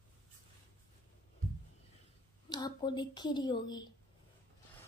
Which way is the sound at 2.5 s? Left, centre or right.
Centre.